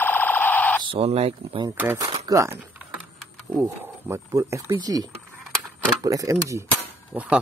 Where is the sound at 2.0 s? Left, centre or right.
Right.